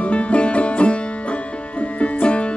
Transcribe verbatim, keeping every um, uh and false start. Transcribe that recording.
(no speech)